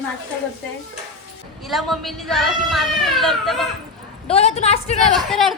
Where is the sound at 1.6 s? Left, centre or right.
Centre.